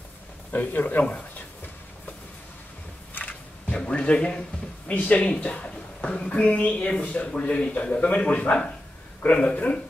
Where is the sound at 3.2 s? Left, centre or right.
Left.